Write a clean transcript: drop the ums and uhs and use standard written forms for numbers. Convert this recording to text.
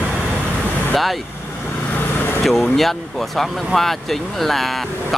Đây, chủ nhân của xóm nước hoa chính là.